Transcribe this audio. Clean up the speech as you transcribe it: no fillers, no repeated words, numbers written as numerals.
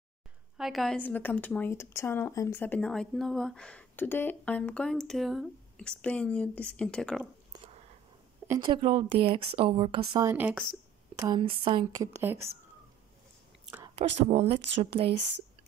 Hi guys, welcome to my YouTube channel. I'm Sabina Aydinova. Today I'm going to explain you this integral. Integral dx over cosine x times sine cubed x. First of all, let's replace